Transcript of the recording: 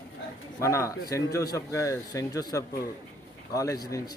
మన Saint Joseph college నుంచి.